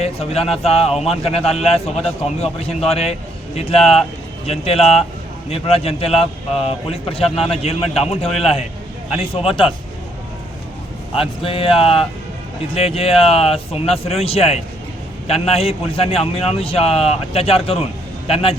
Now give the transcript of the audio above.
संविधानाचा अवमान करण्यात आलेला आहे. सोबतच कॉम्बिंग ऑपरेशनद्वारे तिथल्या जनतेला, निरपराध जनतेला पोलीस प्रशासनानं जेलमध्ये डांबून ठेवलेलं आहे. आणि सोबतच आज जे तिथले जे सोमनाथ सूर्यवंशी आहे, त्यांनाही पोलिसांनी अमानुष अत्याचार करून त्यांना.